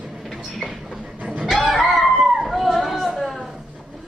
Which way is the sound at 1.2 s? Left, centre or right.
Right.